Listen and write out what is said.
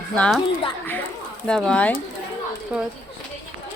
На. Давай. Вот.